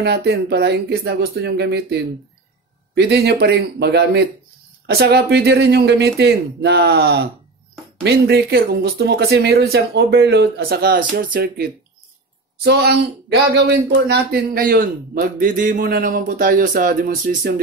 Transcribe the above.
Natin para in case na gusto nyong gamitin, pwede nyo pa rin magamit. At saka pwede rin yung gamitin na main breaker kung gusto mo kasi mayroon siyang overload at saka short circuit. So ang gagawin po natin ngayon, magdi-demo na naman po tayo sa demonstration.